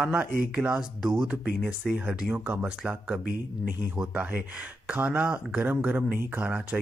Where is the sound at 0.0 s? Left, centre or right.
Right.